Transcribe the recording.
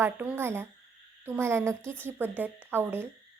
वाटून घाला. तुम्हाला नक्कीच ही पद्धत आवडेल.